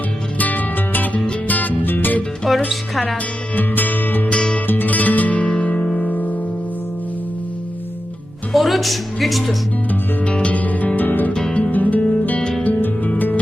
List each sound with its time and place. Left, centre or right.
0.3 s music: left
2.5 s music: centre
3.5 s music: left
4.3 s music: left
4.6 s music: left
4.9 s music: left
6.1 s music: left
8.5 s speech: centre
10.2 s music: left